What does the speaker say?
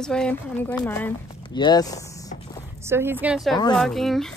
His way, I'm going mine. Yes. So he's going to start vlogging.